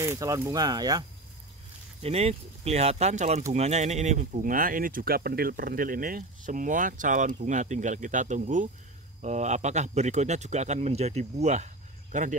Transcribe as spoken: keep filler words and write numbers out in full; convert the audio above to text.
Calon bunga ya. Ini kelihatan calon bunganya, ini ini bunga, ini juga pentil-pentil, ini semua calon bunga. Tinggal kita tunggu eh, apakah berikutnya juga akan menjadi buah. Karena di